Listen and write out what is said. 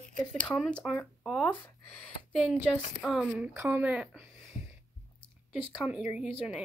If the comments aren't off, then just comment your username.